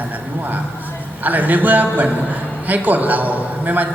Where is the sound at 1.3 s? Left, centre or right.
Right.